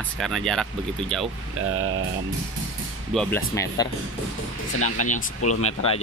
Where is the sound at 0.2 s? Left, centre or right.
Centre.